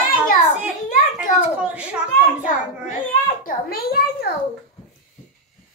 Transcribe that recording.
Helps it, and it's called a shock absorber.